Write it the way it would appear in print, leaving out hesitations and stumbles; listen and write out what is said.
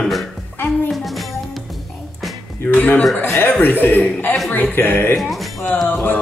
I remember everything. You remember everything. Everything. Okay. Yeah. Well,